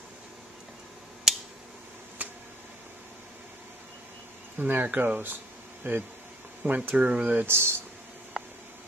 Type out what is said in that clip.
And there it goes. It went through its